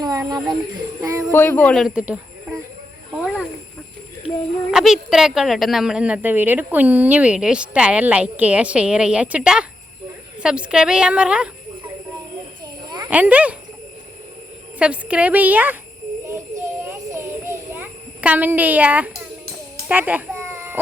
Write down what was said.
പോയി ബോൾ എടുത്തിട്ടോ. അപ്പൊ ഇത്രയൊക്കെ ഉള്ളൂ കേട്ടോ നമ്മൾ ഇന്നത്തെ വീഡിയോ. ഒരു കുഞ്ഞു വീഡിയോ. ഇഷ്ടമായ ലൈക്ക് ചെയ്യുക, ഷെയർ ചെയ്യുക. ചുട്ടാ സബ്സ്ക്രൈബ് ചെയ്യാൻ പറ. എന്ത് സബ്സ്ക്രൈബ് ചെയ്യുക, കമൻറ്റ് ചെയ്യുക. ടാറ്റ.